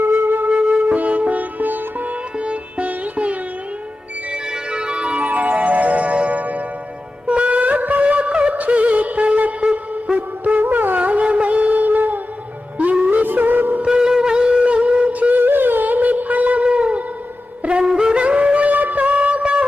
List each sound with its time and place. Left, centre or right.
0.0 s flute: right
0.5 s sitar: right
2.4 s music: right
13.2 s music: right
13.8 s wind instrument: centre
17.6 s music: right